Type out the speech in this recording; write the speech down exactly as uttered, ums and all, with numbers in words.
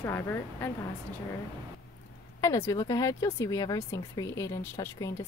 Driver and passenger. And as we look ahead, you'll see we have our Sync three eight inch touchscreen display.